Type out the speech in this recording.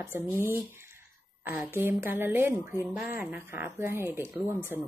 จะมี เกมการละเล่นพื้นบ้านนะคะ เพื่อให้เด็กร่วมสนุก